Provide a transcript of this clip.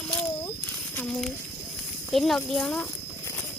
หมู หาหมู เห็นดอกเดียวเนาะ